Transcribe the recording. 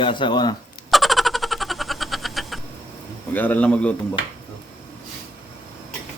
Sa ko na. Mag-aral na maglutong ba?